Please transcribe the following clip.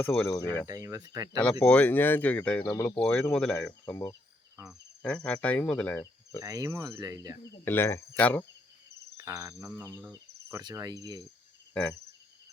പോലെ തോന്നിയാ? Time pass പെട്ടെന്ന്. അല്ല, പോയി ഞാൻ ചോദിക്കട്ടെ, നമ്മൾ പോയത് മുതലായോ സംഭവം? ആ. ആ ടൈം മുതലായോ? ടൈം മുതലായില്ല. അല്ലേ? കാരണം? കാരണം നമ്മൾ കുറച്ച് വൈകിയായി.